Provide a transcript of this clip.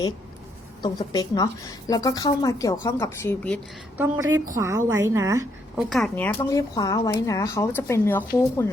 ค ตรงสเปคเนาะแล้วก็เข้ามาเกี่ยวข้องกับชีวิต ต้องรีบคว้าไว้นะ โอกาสเนี้ยต้องรีบคว้าไว้นะ เขาจะเป็นเนื้อคู่คุณ